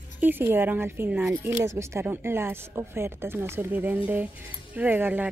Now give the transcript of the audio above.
Y si llegaron al final y les gustaron las ofertas, no se olviden de regalar.